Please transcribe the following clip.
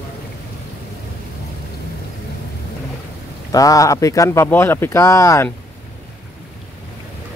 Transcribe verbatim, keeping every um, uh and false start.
Tah, apikan Pak Bos, apikan.